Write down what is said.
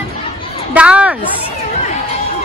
Dance.